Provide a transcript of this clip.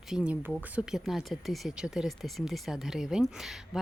Фінібоксу 15 470 гривень.